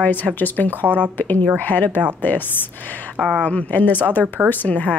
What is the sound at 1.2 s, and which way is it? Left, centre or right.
A woman's voice, left.